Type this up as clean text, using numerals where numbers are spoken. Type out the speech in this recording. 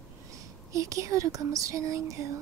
雪降るかもしれないんだよ。